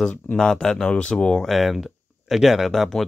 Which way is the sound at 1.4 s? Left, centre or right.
Centre.